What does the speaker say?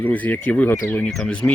Друзі, які виготовлені там з.